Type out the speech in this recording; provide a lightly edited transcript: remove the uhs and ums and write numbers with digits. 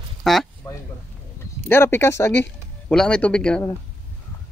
Ha? Dera pikas agi. Wala may tubig na.